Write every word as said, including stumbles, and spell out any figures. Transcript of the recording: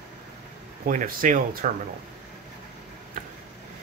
point of sale terminal.